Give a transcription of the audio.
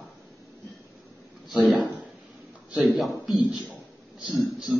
所以要必久自知。